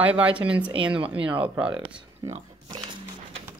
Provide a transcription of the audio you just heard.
Vitamins and mineral products. No.